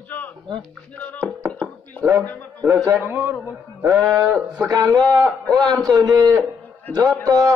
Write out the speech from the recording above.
Hello, hello, check. Swkango o amchoini joto.